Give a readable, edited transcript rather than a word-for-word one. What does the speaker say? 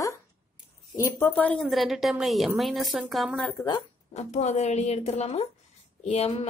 இப்போ பாருங்க, இந்த ரெண்டு டேர்மில் m minus 1 காமனாக இருக்குதா? அப்போ அதை வெளியே எடுத்துடலாமா? எம்.